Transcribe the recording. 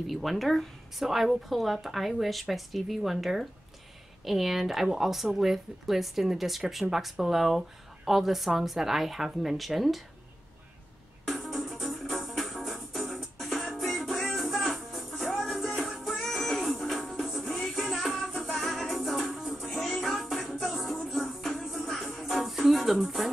Stevie Wonder. So I will pull up I Wish by Stevie Wonder, and I will also list in the description box below all the songs that I have mentioned. Hoodlum friends.